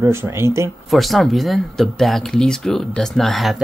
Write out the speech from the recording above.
Or anything. For some reason, the back lead screw does not have